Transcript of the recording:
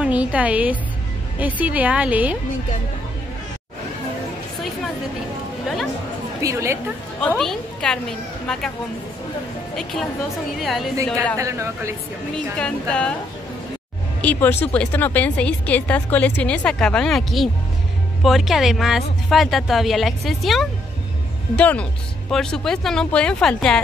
Bonita es. Es ideal, ¿eh? Me encanta. ¿Sois más de Team Lola? Piruleta o Team Carmen Macarrón. Es que las dos son ideales, Lola. Me encanta la nueva colección. Me encanta. Y por supuesto no penséis que estas colecciones acaban aquí, porque además falta todavía la sección Donuts. Por supuesto no pueden faltar.